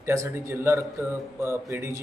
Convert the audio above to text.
त्यासाठी जिल्हा रक्त पेढी जी.